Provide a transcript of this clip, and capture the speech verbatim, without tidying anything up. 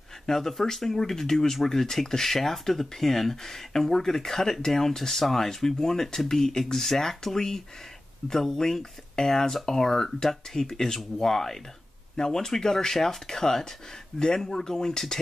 Now the first thing we're gonna do is we're gonna take the shaft of the pin and we're gonna cut it down to size. We want it to be exactly the length as our duct tape is wide. Now once we got our shaft cut, then we're going to take